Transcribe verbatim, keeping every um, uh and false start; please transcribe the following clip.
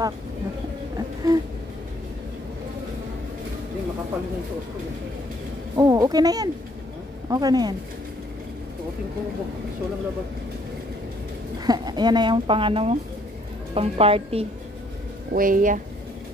Hindi, makapal yung suot ko. Oh, okay na yan. Okay na yan. Suotin ko ba? So lang labas. Yan na yung pang ano mo. Pang party. Weya.